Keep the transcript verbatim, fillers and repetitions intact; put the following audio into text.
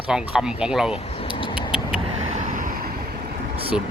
ทองคำของเรา สุด